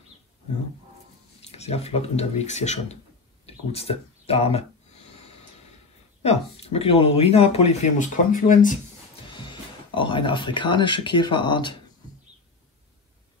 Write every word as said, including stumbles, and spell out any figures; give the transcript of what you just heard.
Ja, sehr flott unterwegs hier schon, die gutste Dame. Ja, Microurina polyphemus confluens, auch eine afrikanische Käferart.